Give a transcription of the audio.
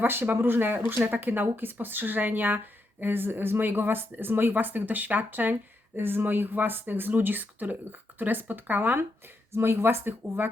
Właśnie mam różne takie nauki, spostrzeżenia z moich własnych doświadczeń, z moich własnych, z ludzi, które spotkałam, z moich własnych uwag.